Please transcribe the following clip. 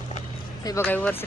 हे बघा, वर.